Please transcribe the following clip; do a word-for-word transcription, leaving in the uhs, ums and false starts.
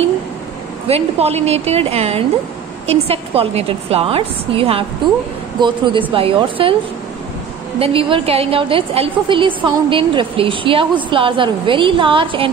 Wind pollinated and insect pollinated flowers. You have to go through this by yourself. Then we were carrying out this. Alcophylly is found in Rafflesia, whose flowers are very large and